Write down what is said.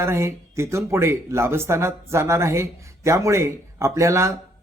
आहे, तिथून पुढे लाभस्थानात जाणार आहे. त्यामुळे आपल्याला